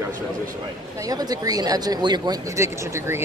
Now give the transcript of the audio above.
Transition. Now you have a degree in education. Well, you did get your degree.